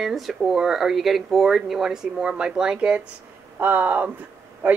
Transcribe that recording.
Or are you getting bored and you want to see more of my blankets? Are